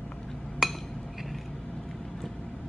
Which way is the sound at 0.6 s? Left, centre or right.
Centre.